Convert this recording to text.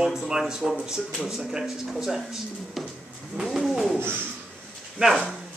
1 to the minus 1, the reciprocal of sec x is cos x. Ooh. Now,